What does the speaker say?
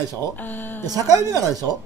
でしょ。で、境目がないでしょ。